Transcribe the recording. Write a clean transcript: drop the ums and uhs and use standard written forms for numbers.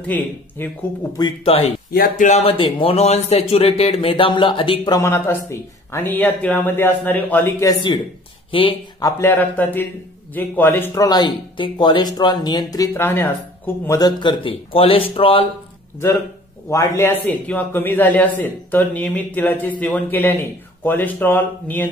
तेल हे खूप उपयुक्त आहे. या तिळामध्ये मोनोअनसॅच्युरेटेड मेदाम्ल अधिक प्रमाणात असते आणि या तिळामध्ये असणारे ऑलिक ॲसिड हे आपल्या रक्तातील जे कोलेस्ट्रॉल आहे ते कोलेस्ट्रॉल नियंत्रित राहण्यास खूप मदत करते. कोलेस्ट्रॉल जर वाढले असेल किंवा कमी झाले असेल तर नियमित तिळाचे सेवन केल्याने कोलेस्ट्रॉल नियंत्रित.